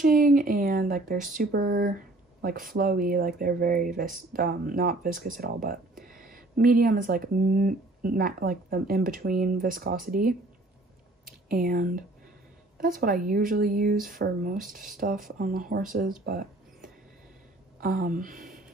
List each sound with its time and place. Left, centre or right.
0.0 s speech: right
13.0 s speech: right